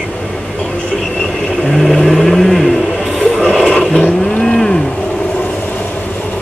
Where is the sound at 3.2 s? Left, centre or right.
Centre.